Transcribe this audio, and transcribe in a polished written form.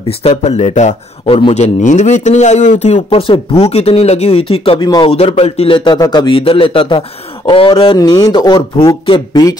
बिस्तर पर लेटा और मुझे नींद भी इतनी आई हुई थी, ऊपर से भूख इतनी लगी हुई थी, कभी मैं उधर पलटी लेता था कभी इधर लेता था, और नींद और भूख के बीच।